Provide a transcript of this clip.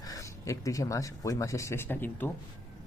31শে মাস, ওই মাসের শেষটা কিন্তু।